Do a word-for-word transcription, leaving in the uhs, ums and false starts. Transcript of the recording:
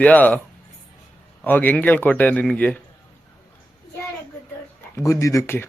ಯಾ, ಅವಾಗ ಹೆಂಗ್ ಹೇಳ್ಕೊಟ್ಟೆ ನಿನಗೆ ಗುದ್ದಿದ್ದಕ್ಕೆ?